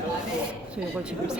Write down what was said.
그래서 이걸 지금.